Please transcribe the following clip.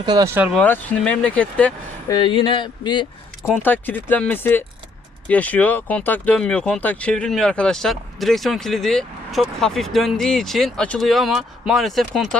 Arkadaşlar bu araç şimdi memlekette yine bir kontak kilitlenmesi yaşıyor. Kontak dönmüyor, kontak çevrilmiyor arkadaşlar. Direksiyon kilidi çok hafif döndüğü için açılıyor ama maalesef kontak